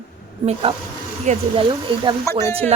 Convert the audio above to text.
Makeup, ঠিক আছে। যাই হোক, এইটা আমি পরেছিলাম।